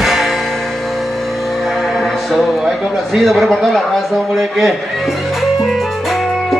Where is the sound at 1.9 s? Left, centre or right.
Centre.